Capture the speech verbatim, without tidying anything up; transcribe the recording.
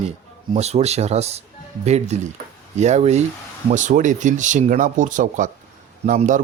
म्हसवड शहरास भेट दिली. यावेळी म्हसवड येथील शिंगणापूर चौकात नामदार.